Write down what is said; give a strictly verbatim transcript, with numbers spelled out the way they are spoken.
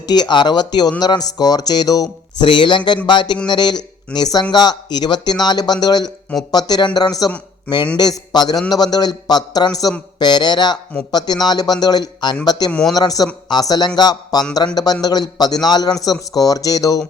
അറുപത്തി ഒന്ന് runs score ചെയ്തു. ശ്രീലങ്കൻ ബാറ്റിംഗ് നിരയിൽ നിസംഗ ഇരുപത്തിനാല് പന്തുകളിൽ മുപ്പത്തിരണ്ട് റൺസും മെൻഡിസ് പതിനൊന്ന് പന്തുകളിൽ പത്ത് റൺസും പെരേര മുപ്പത്തിനാല് പന്തുകളിൽ അൻപത്തി മൂന്ന് റൺസും അസലങ്ക പന്ത്രണ്ട് പന്തുകളിൽ പതിനാല് റൺസും സ്കോർ ചെയ്തു.